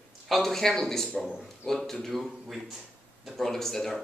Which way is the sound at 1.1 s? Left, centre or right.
Centre.